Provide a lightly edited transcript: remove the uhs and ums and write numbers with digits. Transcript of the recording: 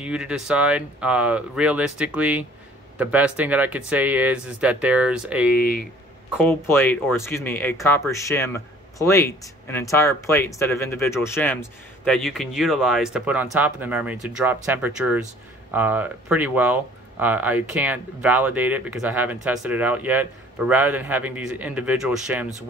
You to decide. Realistically, the best thing that I could say is that there's a cold plate, or excuse me, a copper shim plate, an entire plate instead of individual shims, that you can utilize to put on top of the memory to drop temperatures pretty well. I can't validate it because I haven't tested it out yet, but rather than having these individual shims